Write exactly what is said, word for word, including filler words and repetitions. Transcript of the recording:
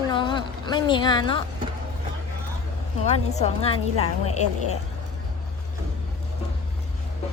น้องไม่มีงานเนาะ หนูว่าในสองงานนี้หลายเมื่อเอเลีย